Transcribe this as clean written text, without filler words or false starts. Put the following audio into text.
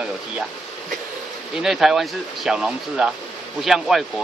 有机啊，因为台湾是小农制啊，不像外国。